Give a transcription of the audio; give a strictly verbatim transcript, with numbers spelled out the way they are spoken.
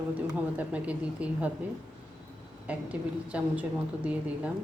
শরবতে মহব্বতে আপনাকে দিতেই হবে। এক টেবিল চামচের মতো দিয়ে দিলাম।